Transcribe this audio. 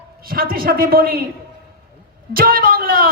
সাথে সাথে বলি জয় বাংলা।